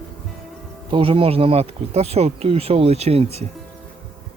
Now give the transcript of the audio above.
То вже можна матку. Та все, тут все в личинці.